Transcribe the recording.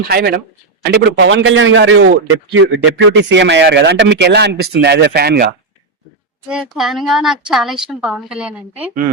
Hi madam, అంటే ఇప్పుడు పవన్ కళ్యాణ్ గారు డిప్యూటీ సీఎం అయ్యారు కదా, అంటే మీకు ఎలా అనిపిస్తుంది as a fan గా? ఫ్యాన్ గా నాకు చాలా ఇష్టం పవన్ కళ్యాణ్ అంటే.